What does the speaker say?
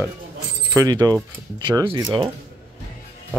Pretty dope jersey though.